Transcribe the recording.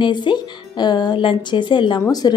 తినేసి లంచ్ చేసి వెళ్ళాము.